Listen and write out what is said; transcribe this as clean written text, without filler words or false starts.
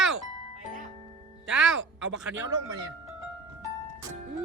เจ้า เอาบักข้าวเหนียวลงมาเนี่ย